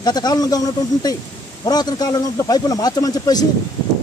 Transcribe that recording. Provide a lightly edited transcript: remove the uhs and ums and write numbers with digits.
గత కాలంలో ఉన్నటువంటి పురాతన కాలంలో ఉన్న పైపులు మార్చమని చెప్పేసి.